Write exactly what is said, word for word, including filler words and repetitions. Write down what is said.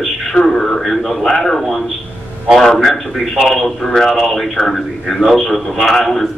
Truer, and the latter ones are meant to be followed throughout all eternity. And those are the violent.